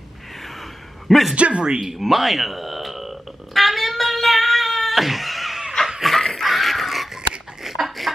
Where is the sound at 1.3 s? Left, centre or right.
Right.